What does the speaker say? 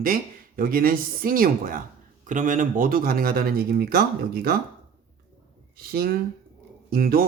여기는 sing이 온 거야. 그러면은 뭐도 가능하다는 얘기입니까? 여기가 singing도.